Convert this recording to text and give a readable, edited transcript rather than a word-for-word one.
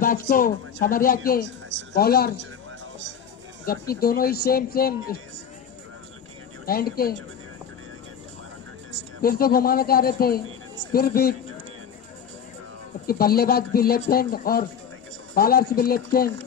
को खमरिया के बॉलर, जबकि दोनों ही same same hand के फिर से घुमाना चाह रहे थे, फिर भी जबकि बल्लेबाज भी लेफ्ट हैंड और बॉलर्स भी लेफ्ट हैंड।